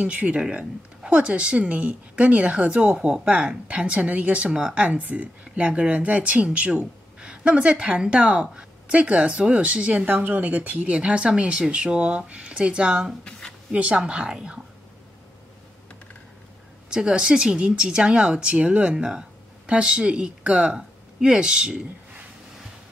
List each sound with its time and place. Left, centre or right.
0.0 s speech: right
10.0 s speech: right; by 14.6 s centre
16.9 s speech: centre